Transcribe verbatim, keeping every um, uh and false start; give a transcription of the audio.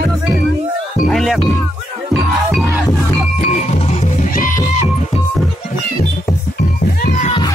आइन ले।